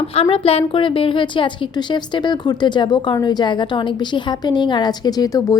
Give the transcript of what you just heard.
আমরা প্ল্যান করে বের হয়েছি আজকে একটু শেফস টেবিল ঘুরতে যাব, কারণ ওই জায়গাটা অনেক বেশি হ্যাপেনিং। আর আজকে যেহেতু বই